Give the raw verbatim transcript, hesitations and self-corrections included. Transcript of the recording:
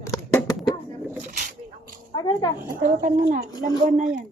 Agal ka. Paturukan mo na. Ilang buwan na yan?